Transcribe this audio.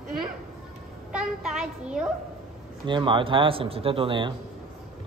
嗯，咁大條？你去埋去睇下食唔食得到你啊？